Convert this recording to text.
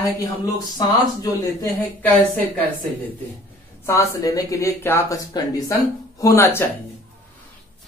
है कि हम लोग सांस जो लेते हैं कैसे कैसे लेते हैं, सांस लेने के लिए क्या कुछ कंडीशन होना चाहिए।